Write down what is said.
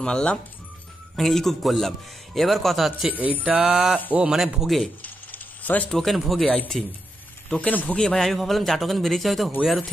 মারলাম, ইকুপ করলাম। এবার কথা হচ্ছে এইটা ও মানে ভোগে, সরি টোকেন ভোগে, I think token ভোগে ভাই। আমি ভাবলাম যা টোকেন বেরিয়েছে হয়তো হয়ে।